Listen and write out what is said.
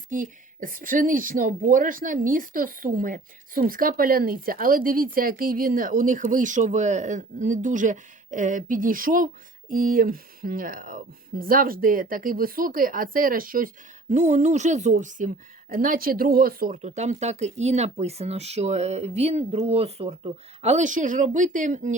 З пшеничного борошна, місто Суми, Сумська паляниця. Але дивіться, який він у них вийшов, не дуже підійшов і завжди такий високий, а цей раз щось, ну вже зовсім, наче другого сорту. Там так і написано, що він другого сорту. Але що ж робити?